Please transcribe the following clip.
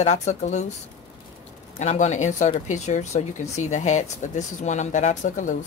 That I took a loose, and I'm going to insert a picture so you can see the hats, but this is one of them that I took a loose.